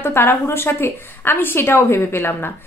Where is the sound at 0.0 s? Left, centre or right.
Left.